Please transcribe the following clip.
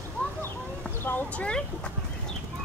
Vulture.